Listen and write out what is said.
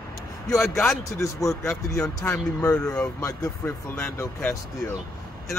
You know, I got into this work after the untimely murder of my good friend Philando Castile. And